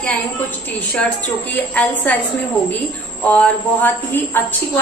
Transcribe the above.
आई हूँ कुछ T shirts जो कि एल साइज में होगी और बहुत ही अच्छी।